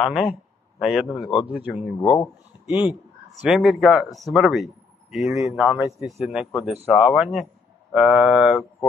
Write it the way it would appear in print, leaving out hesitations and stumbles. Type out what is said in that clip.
Na jednom određenom nivou i svemir ga smrvi ili namesti se neko dešavanje.